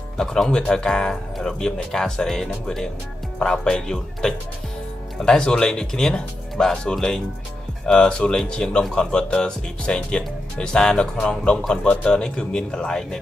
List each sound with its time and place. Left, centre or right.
0.2 s speech: centre